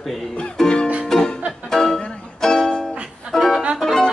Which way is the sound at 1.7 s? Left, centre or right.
Centre.